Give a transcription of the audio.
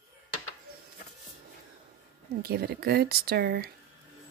And give it a good stir.